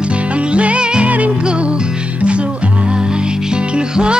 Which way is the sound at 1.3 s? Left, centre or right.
Right.